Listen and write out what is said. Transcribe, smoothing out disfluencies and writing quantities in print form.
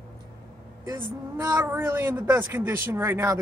Is not really in the best condition right now.